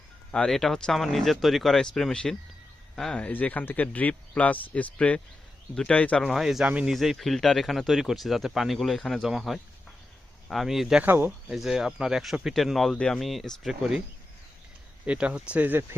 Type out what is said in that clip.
আর এটা হচ্ছে আমার নিজের তৈরি করা স্প্রে মেশিন। হ্যাঁ, এই যে এখান থেকে drip plus spray দুটাই চালানো হয়। এই যে আমি নিজেই ফিল্টার এখানে তৈরি করছি যাতে পানিগুলো এখানে জমা হয়। আমি দেখাবো, এই যে আপনার 100 ফিটের নল দিয়ে আমি স্প্রে করি। এটা হচ্ছে এই যে।